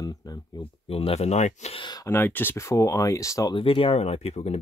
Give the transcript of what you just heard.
No, you'll never know. I know just before I start the video, I know people are going to